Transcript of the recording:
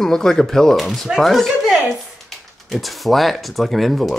Look like a pillow. I'm surprised. Look at this. It's flat. It's like an envelope.